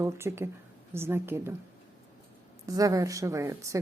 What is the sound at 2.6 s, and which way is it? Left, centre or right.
Speech, centre.